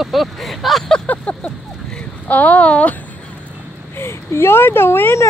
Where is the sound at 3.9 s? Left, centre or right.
Left.